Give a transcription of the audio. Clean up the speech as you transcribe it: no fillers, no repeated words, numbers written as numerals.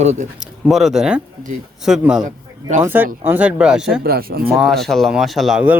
বড়দের। বড়দের, হ্যাঁ। জি। সুইপ মাল, onside brush. মাশাআল্লাহ মাশাআল্লাহ।